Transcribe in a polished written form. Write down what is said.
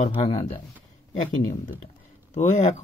ভাঙা যায়, একই নিয়ম দুটা। তো এখন।